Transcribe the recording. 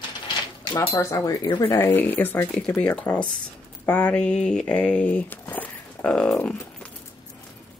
My purse I wear every day. It's like it could be a cross body, a